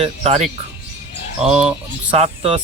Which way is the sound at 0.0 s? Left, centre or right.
Right.